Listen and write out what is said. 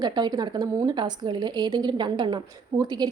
ഘട്ടമായിട്ട് നടക്കുന്ന മൂന്ന് ടാസ്കുകളിൽ ഏതെങ്കിലും രണ്ടെണ്ണം പൂർത്തീകരിക്കാൻ.